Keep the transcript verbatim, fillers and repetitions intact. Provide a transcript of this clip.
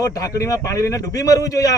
ઢાંકણીમાં પાણી લઈને ડૂબી મરવું જોઈએ.